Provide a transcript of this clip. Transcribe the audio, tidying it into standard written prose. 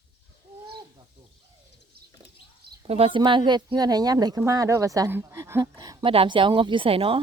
เพิ่นว่าสิมาเฮ็ดเฮือนให้ยามใดก็มาเด้อว่าซั่น มาดามสิเอางบอยู่ไสเนาะ